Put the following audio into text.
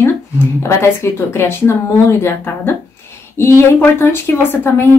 Vai estar escrito creatina monoidratada. E é importante que você também